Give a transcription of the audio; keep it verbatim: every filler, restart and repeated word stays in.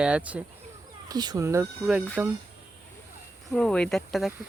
আছে। কি সুন্দর পুরো একদম পুরো ওয়েদারটা দেখো।